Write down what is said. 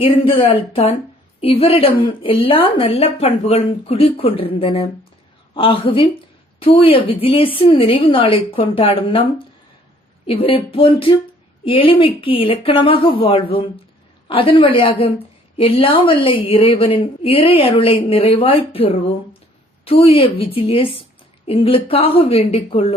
இருந்ததால் தான் இவரிடம் எல்லா நல்ல பண்புகளும் குடிக்கொண்டிருந்தன. ஆகவே தூய விஜிலியஸின் நினைவு நாளை கொண்டாடும் நாம் இவரை போன்று எளிமைக்கு இலக்கணமாக வாழ்வோம். அதன் வழியாக எல்லாம் வல்ல இறைவனின் இறை அருளை நிறைவாய் பெறுவோம். தூய விஜிலியஸ் எங்களுக்காக வேண்டிக் கொள்ளும்.